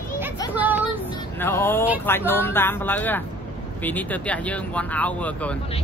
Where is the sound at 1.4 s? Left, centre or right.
Centre.